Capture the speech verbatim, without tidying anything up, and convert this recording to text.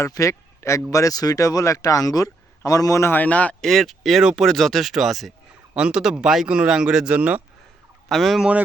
Perfect, একবারে suitable একটা আঙ্গুর। আমার মনে হয় না এর এর ওপরে যথেষ্ট আছে, অন্তত বাইকুনুর আঙ্গুরের জন্য আমি মনে।